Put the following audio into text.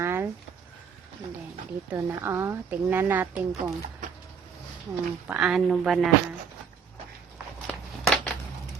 And then, dito na, oh. Tingnan natin kung paano ba na.